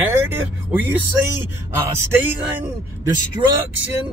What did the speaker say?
Narrative where you see stealing, destruction.